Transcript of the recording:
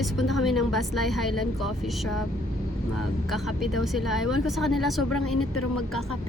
Punta kami ng Baslay Highland Coffee Shop. Magkakape daw sila. Ewan ko sa kanila, sobrang init pero magkakape.